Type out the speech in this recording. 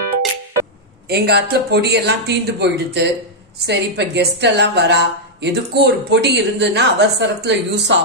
எங்க ஆத்துல பொடியெல்லாம் தீந்து போயிடுது. சரி, இப்ப கெஸ்ட் எல்லாம் வரா, எதுக்கும் ஒரு பொடி இருந்ததுன்னா அவசரத்துல யூஸ் ஆகும்.